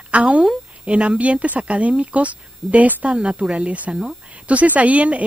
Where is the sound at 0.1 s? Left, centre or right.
Right.